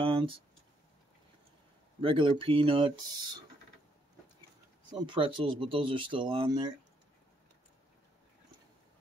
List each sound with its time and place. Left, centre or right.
0.0 s a sound: centre
2.0 s speech: right
4.9 s speech: centre